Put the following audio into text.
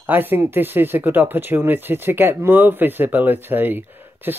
I think this is a good opportunity to get more visibility, to